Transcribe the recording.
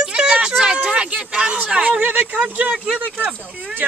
Get that side, Jack, get that side. Oh, here they come, Jack, here they come.